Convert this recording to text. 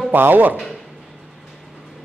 Power.